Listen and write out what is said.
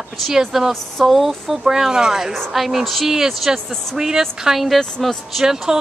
But she has the most soulful brown eyes. I mean, she is just the sweetest, kindest, most gentle.